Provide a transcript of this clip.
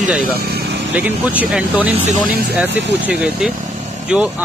जाएगा। लेकिन कुछ एंटोनिम सिनोनिम्स ऐसे पूछे गए थे जो